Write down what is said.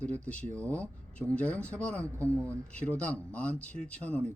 드렸듯이요. 종자용 세발한 콩은 키로당 17,000원이고.